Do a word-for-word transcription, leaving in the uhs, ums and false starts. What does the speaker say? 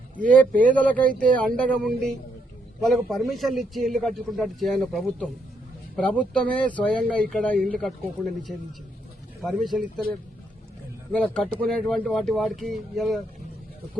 ఏ పేదలకైతే అండగా ఉండి వాళ్ళకు పర్మిషన్లు ఇచ్చి ఇల్లు కట్టుకుంటట్టు చేయాలి ప్రభుత్వం, ప్రభుత్వమే స్వయంగా ఇక్కడ ఇల్లు కట్టుకోకుండా నిషేధించింది. పర్మిషన్లు ఇస్తలేరు. ఇవాళ కట్టుకునేటువంటి వాటి వాటికి ఇలా.